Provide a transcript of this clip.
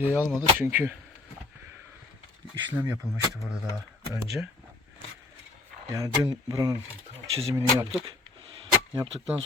Almadık çünkü işlem yapılmıştı burada daha önce. Yani dün buranın çizimini yaptık. Yaptıktan